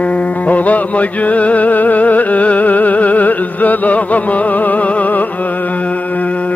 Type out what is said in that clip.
Ağlama güzel ağlama.